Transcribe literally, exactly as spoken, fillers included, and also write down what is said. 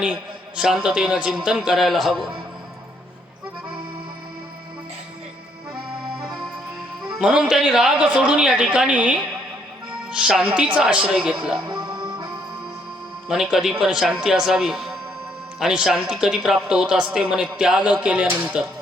शांततेनं चिंतन करायला हवं. म्हणून त्यांनी राग सोडून या ठिकाणी शांतीचा आश्रय घेतला. म्हणे कधी पण शांती असावी आणि शांती कधी प्राप्त होत असते? म्हणे त्याग केल्यानंतर.